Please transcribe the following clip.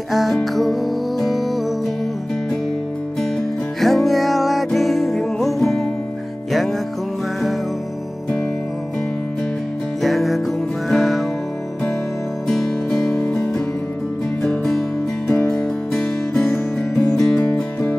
Aku hanyalah dirimu yang aku mau, yang aku mau.